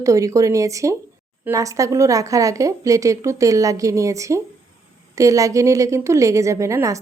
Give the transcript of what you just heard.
তৈরি করে নিয়েছি। নাস্তাগুলো রাখার আগে প্লেটে একটু তেল লাগিয়ে নিয়েছি। তেল লাগিয়ে নিলে কিন্তু লেগে যাবে না।